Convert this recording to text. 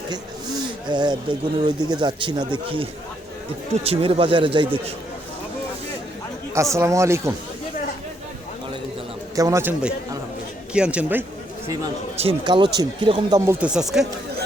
বেগুনের ওইদিকে যাচ্ছি না, দেখি একটু ছিমের বাজারে যাই দেখি। আসসালামু আলাইকুম। ওয়ালাইকুম সালাম। কেমন আছেন ভাই? আলহামদুলিল্লাহ। কি আনছেন ভাই? ছিম, কালো ছিম। কিরকম দাম বলতেছে আজকে?